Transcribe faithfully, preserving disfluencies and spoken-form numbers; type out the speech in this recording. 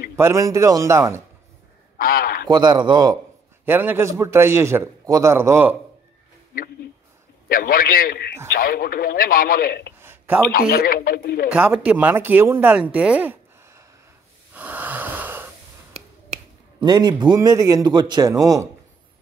పర్మనెంట్గా ఉందామని, కుదరదు. హిరణ్యకశిపుడు ట్రై చేశాడు, కుదరదు. ఎవరికి చావు పుట్టుకనే మామూలే. కాబట్టి కాబట్టి మనకి ఏముండాలంటే, నేను ఈ భూమి మీదకి ఎందుకు వచ్చాను?